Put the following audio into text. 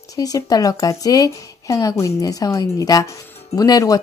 70달러까지 향하고 있는 상황입니다. 모네로.